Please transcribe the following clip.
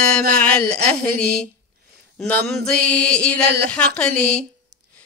مع الأهل نمضي إلى الحقل.